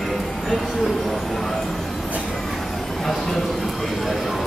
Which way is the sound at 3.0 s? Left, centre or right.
Centre.